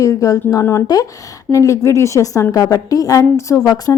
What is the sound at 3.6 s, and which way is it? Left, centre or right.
Speech, left.